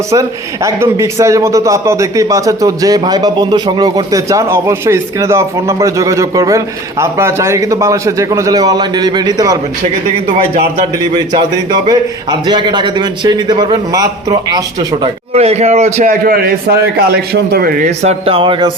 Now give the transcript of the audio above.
পাচ্ছেন একদম বিগ সাইজের মধ্যে, তো আপনারা দেখতেই পাচ্ছেন। তো যে ভাই বা বন্ধু সংগ্রহ করতে চান অবশ্যই স্ক্রিনে দেওয়া ফোন নাম্বারে যোগাযোগ করবেন। আপনারা চাইলে কিন্তু বাংলাদেশের যে কোনো জেলায় অনলাইন ডেলিভারি নিতে পারবেন। সেক্ষেত্রে কিন্তু ভাই যার যার ডেলিভারি চার্জ নিতে হবে, আর যে আগে টাকা দিবেন সেই নিতে পারবেন মাত্র 800 টাকা। এখানে রয়েছে একটা রেসারের কালেকশন। তবে রেসারটা আমার কাছে